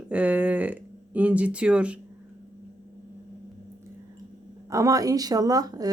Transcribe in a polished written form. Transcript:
incitiyor. Ama inşallah.